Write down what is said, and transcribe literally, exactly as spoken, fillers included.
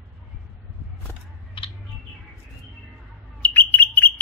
(no speech)